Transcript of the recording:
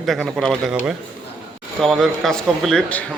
দেখানোর পর আবার দেখা হবে। তো আমাদের কাজ কমপ্লিট।